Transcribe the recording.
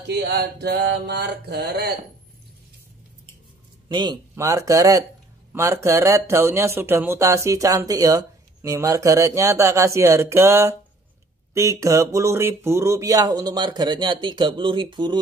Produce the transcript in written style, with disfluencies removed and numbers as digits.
Lagi ada Margaret. Nih, Margaret. Margaret daunnya sudah mutasi cantik ya. Nih Margaretnya tak kasih harga Rp30.000 untuk Margaretnya, Rp30.000.